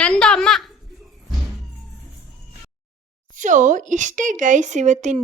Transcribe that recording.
ನಂದು ಅಮ್ಮ. ಸೊ ಇಷ್ಟೇ ಗೈಸ್ ಇವತ್ತಿನ.